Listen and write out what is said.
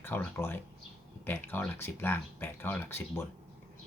เข้าหลักร้อย8เข้าหลัก10ล่าง8เข้าหลัก10บน